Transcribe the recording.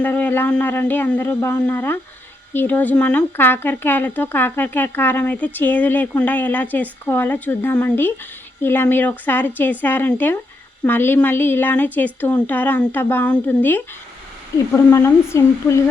అందరూ ఎలా ఉన్నారండి? అందరూ బాగున్నారా? ఈరోజు మనం కాకరకాయలతో కాకరకాయ కారం అయితే చేదు లేకుండా ఎలా చేసుకోవాలో చూద్దామండి. ఇలా మీరు ఒకసారి చేశారంటే మళ్ళీ మళ్ళీ ఇలానే చేస్తూ ఉంటారు, అంత బాగుంటుంది. ఇప్పుడు మనం సింపుల్గా.